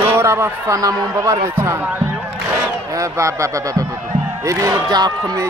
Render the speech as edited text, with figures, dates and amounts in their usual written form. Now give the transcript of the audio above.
Dore abafana, mumbabarire cyane. Ibintu byakomeye.